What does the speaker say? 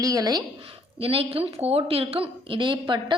புள்ளிகளை இணைக்கும் கோட்டிற்கும் இடைப்பட்ட.